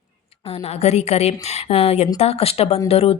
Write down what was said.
ನಾಗರಿಕರೇ, ಎಂಥ ಕಷ್ಟ ಬಂದರೂ.